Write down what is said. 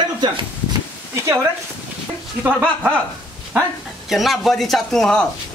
रूपचंद, ई के हो रे? ई तोहर बाप ह? हैं? केना बजी छा तू? ह।